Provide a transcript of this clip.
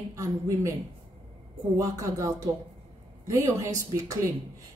And women, kuwaka galto. Let your hands be clean.